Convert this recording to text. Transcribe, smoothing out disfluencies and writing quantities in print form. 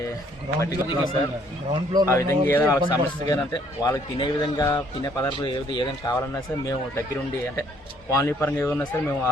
పట్టుకుంటున్నాం sir. ఆ విధంగా ఏదైనా వాళ్ళకి సమస్యగా అంటే వాళ్ళకి తినే విధంగా తినే పదార్థాలు ఏదైనా కావాలన్నా సరే మేము దగ్గరుండి, అంటే కాలనీ పరంగా ఏదైనా సరే మేము.